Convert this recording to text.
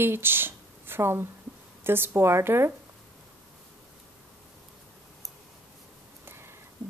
Stitch from this border.